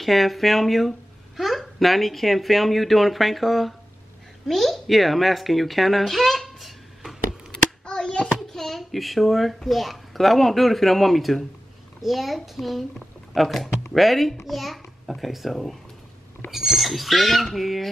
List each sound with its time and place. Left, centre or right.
0.0 s a woman's voice: centre
7.5 s hands: centre
8.4 s a child's voice: centre